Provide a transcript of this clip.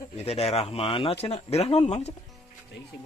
Ini teh daerah mana cenah? Daerah naon, Mang, cenah?